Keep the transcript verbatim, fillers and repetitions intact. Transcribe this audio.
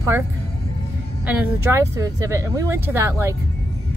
Park, and there's a drive-through exhibit, and we went to that like